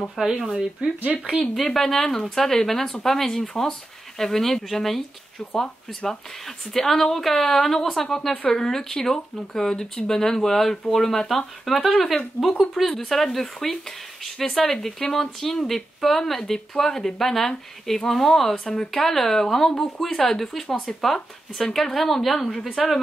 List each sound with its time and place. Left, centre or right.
0.2 s speech: centre
0.8 s speech: right
1.4 s speech: centre